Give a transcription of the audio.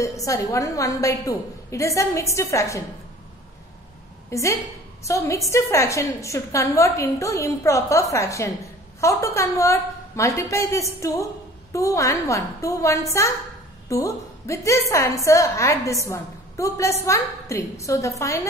Sorry, 1 1 by 2. It is a mixed fraction. Is it? So mixed fraction should convert into improper fraction. How to convert? Multiply this 2, 2 and 1. 2 ones are 2. With this answer, add this 1. 2 plus 1, 3. So the final